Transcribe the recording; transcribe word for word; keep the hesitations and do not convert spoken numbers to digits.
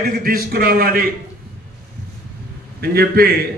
బయటకు తీసుకురావాలి అని చెప్పి.